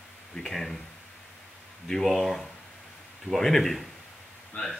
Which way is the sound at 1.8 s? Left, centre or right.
Centre.